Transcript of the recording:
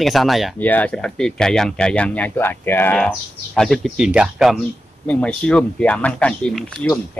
Ke sana ya. Ya, seperti dayang-dayangnya itu ada. Lalu dipindah ke museum, diamankan di museum.